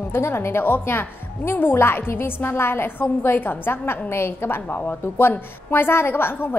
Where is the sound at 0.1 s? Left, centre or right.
Left.